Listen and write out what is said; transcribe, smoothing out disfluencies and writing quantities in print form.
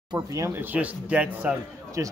4 p.m. It's just dead silent. Just